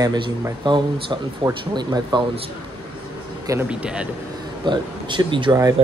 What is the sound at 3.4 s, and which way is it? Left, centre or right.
Speech, centre.